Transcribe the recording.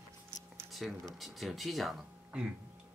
지금 튀지 않아. 응.